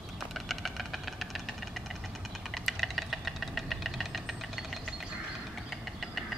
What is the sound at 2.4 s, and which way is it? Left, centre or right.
Engine knocking, centre.